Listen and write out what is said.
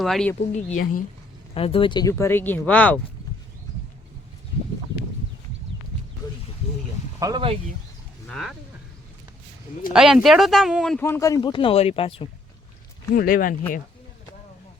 વાડીએ પૂગી ગયા અહીં, અડધો વચ્ચે જ ઊભા રહી ગયા. વાવ. હલવાઈ ગયું. અહીંયા તેડો તા, હું ફોન કરીને પૂછ લઉં વળી પાછું હું લેવાની હે.